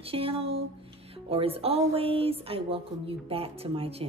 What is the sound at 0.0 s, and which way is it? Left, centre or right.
A woman's voice, right.